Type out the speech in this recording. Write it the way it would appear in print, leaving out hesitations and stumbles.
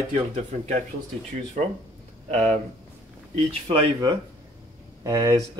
Of different capsules to choose from. Each flavor has